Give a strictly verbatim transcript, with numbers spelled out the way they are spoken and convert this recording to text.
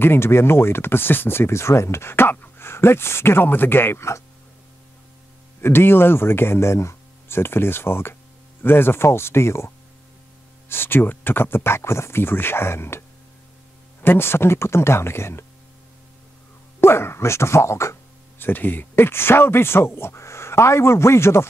Beginning to be annoyed at the persistency of his friend. Come, let's get on with the game. Deal over again, then, said Phileas Fogg. There's a false deal. Stuart took up the pack with a feverish hand, then suddenly put them down again. Well, Mister Fogg, said he, it shall be so. I will wager the